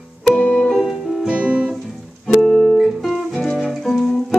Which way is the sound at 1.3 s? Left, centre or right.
Right.